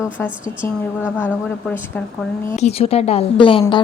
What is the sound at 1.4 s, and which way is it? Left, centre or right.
Speech, centre.